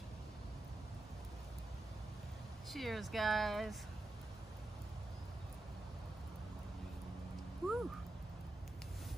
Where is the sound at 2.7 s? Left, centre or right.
Centre.